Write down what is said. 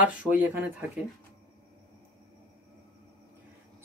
সই এখানে থাকে।